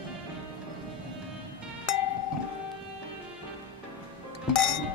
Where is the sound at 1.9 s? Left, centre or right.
Left.